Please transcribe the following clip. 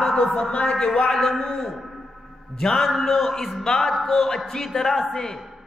को फरमाया कि वालमू, जान लो इस बात को अच्छी तरह से।